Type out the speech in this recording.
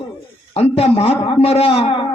ಅಂತ ಮಹಾತ್ಮರ.